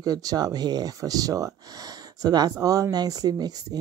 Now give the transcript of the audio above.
Good job here for sure. So that's all nicely mixed in.